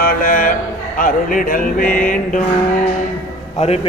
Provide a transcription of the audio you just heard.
அருளிடல் வேண்டும்.